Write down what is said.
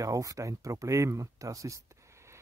Ja oft ein Problem und das ist